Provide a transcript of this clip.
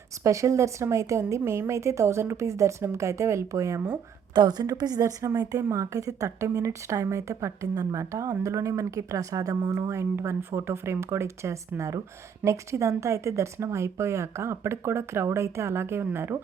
Special దర్శనం అయితే ఉంది. మేమైతే 1000 రూపీస్ దర్శనంకి అయితే వెళ్ళిపోయాము. 1000 రూపీస్ దర్శనం అయితే మాకైతే 30 మినిట్స్ టైం అయితే పట్టిందనమాట. అందులోనే మనకి ప్రసాదమును and one photo frame కూడా ఇచ్చేస్తున్నారు. నెక్స్ట్ ఇదంతా అయితే దర్శనం అయిపోయాక అప్పటికి కూడా క్రౌడ్ అయితే అలాగే ఉన్నారు.